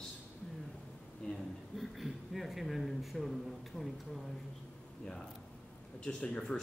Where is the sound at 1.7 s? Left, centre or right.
Centre.